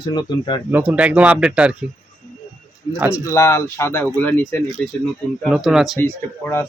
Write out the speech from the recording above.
নতুনটা আর কি। নতুনটা একদম আপডেটটা আর কি। আচ্ছা। লাল সাদা ওগুলা নিছেন, এটা হচ্ছে নতুনটা। নতুন আছে। স্টেপ করা।